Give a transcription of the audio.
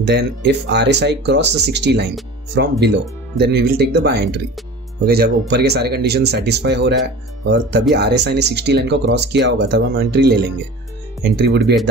Then if RSI cross the 60 line from below, then we will take the buy entry. Okay, जब ऊपर के सारे condition satisfy हो रहा है और तभी RSI ने 60 लाइन को क्रॉस किया होगा तब हम एंट्री ले लेंगे। Entry would be at the